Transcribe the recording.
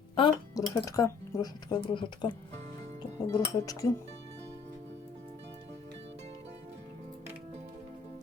A, gruszeczka, gruszeczka, gruszeczka. Trochę gruszeczki.